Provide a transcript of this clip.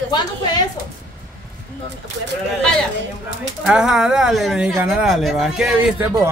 ¿Cuándo fue eso? No me acuerdo. Vaya. Ajá, dale, mexicana, dale, va. ¿Qué viste vos?